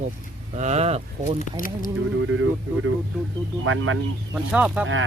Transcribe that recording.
โคนไปแล้ว ดูดูดูดูดูดู ดูดูดู มัน มันชอบครับ